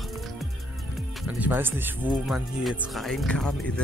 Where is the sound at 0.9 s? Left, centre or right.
Centre.